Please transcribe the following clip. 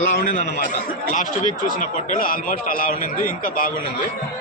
అలా ఉండింది అనమాట. లాస్ట్ వీక్ చూసిన పొట్టేలు ఆల్మోస్ట్ అలా ఉండింది, ఇంకా బాగుండింది.